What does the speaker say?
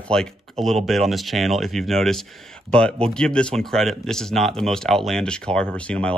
Like a little bit on this channel if you've noticed, but we'll give this one credit. This is not the most outlandish car I've ever seen in my